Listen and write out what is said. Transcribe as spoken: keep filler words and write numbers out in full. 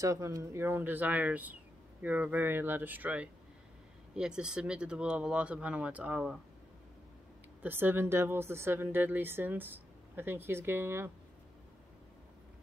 Yourself and your own desires, you're very led astray. You have to submit to the will of Allah subhanahu wa ta'ala. The seven devils, the seven deadly sins, I think he's getting at.